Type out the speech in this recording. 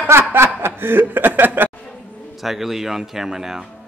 Tigerlily, you're on camera now.